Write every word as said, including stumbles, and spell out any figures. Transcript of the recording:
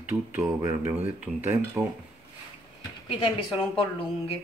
Tutto per, abbiamo detto, un tempo. Qui i tempi sono un po' lunghi.